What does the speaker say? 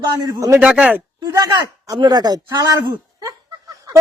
আপনি ডাকাত। তুই ডাকাত। আপনি ডাকাত। শালার ভূত।